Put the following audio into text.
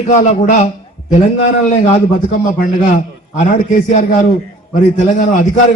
అమెరికాలో కూడా తెలంగాణలోనే కాదు బతుకమ్మ పండుగ. ఆనాడు కేసీఆర్ గారు మరి తెలంగాణ అధికారి.